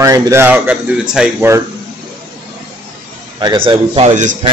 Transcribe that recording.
Framed it out, got to do the tape work. Like I said, we probably just paint.